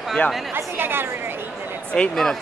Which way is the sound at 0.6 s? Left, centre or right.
Right.